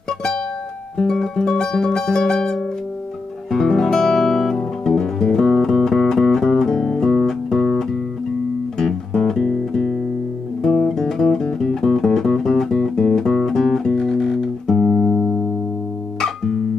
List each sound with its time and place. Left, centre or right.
0.9 s music: centre
3.5 s guitar: centre
8.7 s music: centre